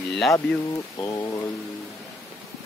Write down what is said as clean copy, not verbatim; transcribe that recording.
Love you all.